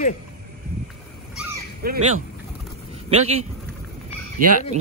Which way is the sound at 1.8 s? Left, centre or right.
Right.